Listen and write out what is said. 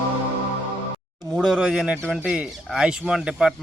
మూడో రోజు అయినటువంటి ఆయుష్మాన్ డిపార్ట్మెంట్.